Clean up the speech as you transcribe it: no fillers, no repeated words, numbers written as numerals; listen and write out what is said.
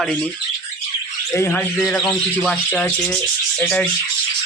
পারিনি। এই হাঁড়িতে এরকম কিছু বাচ্চা আছে, এটা।